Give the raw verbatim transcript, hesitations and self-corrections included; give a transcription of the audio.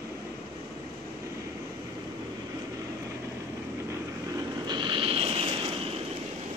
(no speech)